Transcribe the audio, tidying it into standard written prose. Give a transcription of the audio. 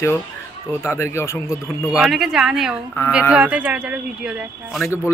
তো তাদেরকে অসংখ্য ধন্যবাদ। অনেকে জানেও বেথুয়াতে যারা যারা ভিডিও দেখে অনেকে বলে।